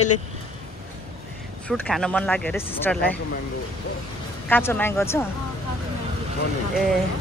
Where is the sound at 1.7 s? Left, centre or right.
Centre.